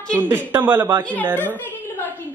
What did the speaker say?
Food ഇഷ്ടം പോലെ ബാക്കിയുണ്ടായിരുന്നു.